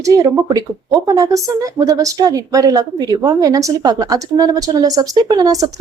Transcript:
விஜயை ரொம்ப பிடிக்கும். ஓப்பனாக சொன்ன முதல்வர் ஸ்டாலின் வைரலாகும் வீடியோ. வாங்க என்னன்னு சொல்லி பார்க்கலாம். அதுக்கு முன்னாடி நம்ம சேனலை சப்ஸ்கிரைப் பண்ணலாம். சப்ஸ்கிரைப்.